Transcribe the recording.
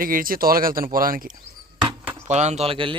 ఇడిచి తోలకెళ్తాను పొలానికి. పొలానికి తోలకెళ్ళి.